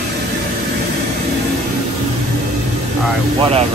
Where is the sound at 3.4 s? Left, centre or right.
Centre.